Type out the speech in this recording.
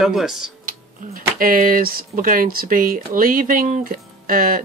Douglas. Is we're going to be leaving.